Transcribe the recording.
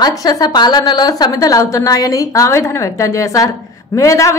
రాక్షస పాలనలో సమిధలవుతున్నాయని ఆవేదన వ్యక్తం చేశారు. మేధావి.